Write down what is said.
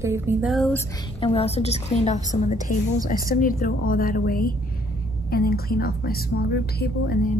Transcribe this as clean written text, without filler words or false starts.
Gave me those, and we also just cleaned off some of the tables. I still need to throw all that away and then clean off my small group table, and then